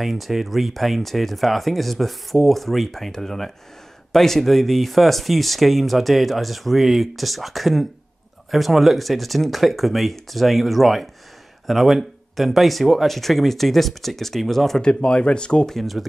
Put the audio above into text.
Painted, repainted. In fact, I think this is the fourth repaint I did on it. Basically, the first few schemes I did, I just really, I couldn't, every time I looked at it, it just didn't click with me to saying it was right. And I went, then basically what actually triggered me to do this particular scheme was after I did my Red Scorpions with the